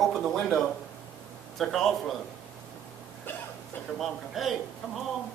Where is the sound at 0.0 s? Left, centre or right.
Centre.